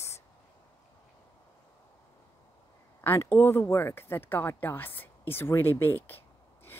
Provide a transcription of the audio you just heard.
And all the work that God does is really big.